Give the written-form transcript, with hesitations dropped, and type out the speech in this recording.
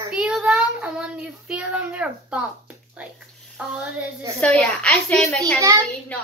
Feel them, and when you feel them, they're a bump. Like, all it is is So yeah, I say Mackenzie. No,